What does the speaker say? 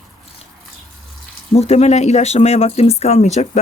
Muhtemelen ilaçlamaya vaktimiz kalmayacak.